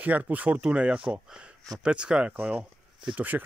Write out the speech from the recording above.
Pachycarpus fortunei jako. No pecka jako jo. Teď to všechno.